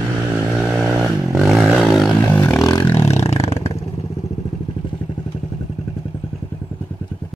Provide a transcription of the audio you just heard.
(no speech)